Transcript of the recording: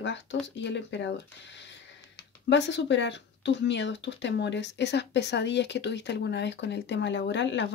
Bastos y el emperador. Vas a superar tus miedos, tus temores, esas pesadillas que tuviste alguna vez con el tema laboral, las